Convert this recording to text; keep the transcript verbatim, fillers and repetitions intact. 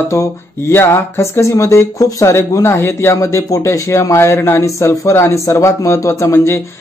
जातो. या खसखसीमध्ये खूप सारे गुण आहेत. यामध्ये पोटॅशियम, आयर्न आणि सल्फर आणि सर्वात महत्त्वाचं म्हणजे.